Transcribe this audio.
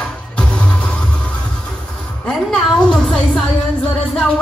And now, Magsaysayans, let us now